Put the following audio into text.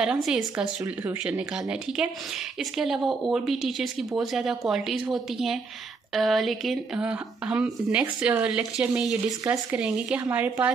तरह से इसका सोल्यूशन निकालना है, ठीक है। इसके अलावा और भी टीचर्स की बहुत ज़्यादा क्वालिटीज़ होती हैं, लेकिन हम नेक्स्ट लेक्चर में ये डिस्कस करेंगे कि हमारे पास।